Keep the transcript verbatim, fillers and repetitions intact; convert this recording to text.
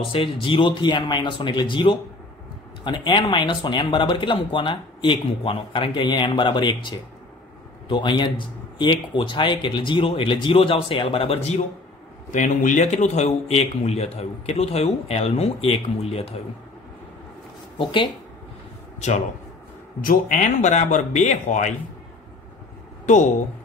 આવશે જીરોથી N minus one એટલે zero અને N minus one N બરાબર કેટલા મૂકવાના એક મૂકવાનો કારણ કે અહીંયા એન બરાબર એક છે તો અહીંયા એક ઓછા એક એટલે જીરો એટલે જીરો જ આવશે એલ બરાબર જીરો તો એનું મૂલ્ય કેટલું થયું એક મૂલ્ય થયું કેટલું થયું એલનું એક મૂલ્ય થયું ઓકે ચલો જો એન બરાબર બે હોય તો.